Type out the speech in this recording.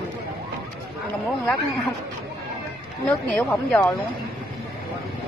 Mình muốn lát nước nhiễu phỏng giò luôn.